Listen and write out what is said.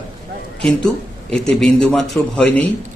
কিন্তু এতে বিন্দুমাত্র ভয় নেই।